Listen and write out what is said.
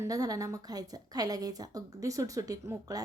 थंड झाला ना मग खायला घ्यायचा. अगदी सुटसुटीत मोकळा.